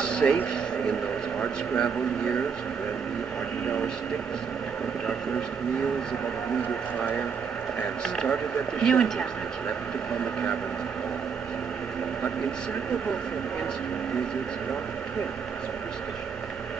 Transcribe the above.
Safe in those hardscrabble years when we hardened our sticks and cooked our first meals above a meager fire and started at the New shadows that leapt upon the cavern's walls. But inseparable from instinct is its dark twin, superstition.